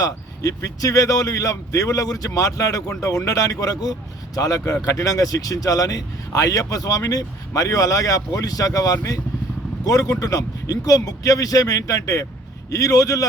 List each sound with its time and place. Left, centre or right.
0.0 s speech: left